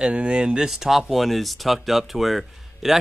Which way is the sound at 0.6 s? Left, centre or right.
Centre.